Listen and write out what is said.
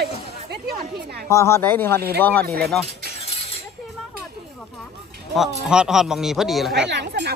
เวทีฮอดพี้นะ ฮอดไดนี่ ฮอดนี่บ่ ฮอดนี่เลยเนาะ เวทีมาฮอดพี้บ่คะ ฮอดหม่องนี้พอดีแหละครับ ถอยหลังสนะ